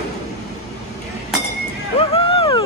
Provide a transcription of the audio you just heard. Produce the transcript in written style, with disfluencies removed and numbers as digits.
Woohoo!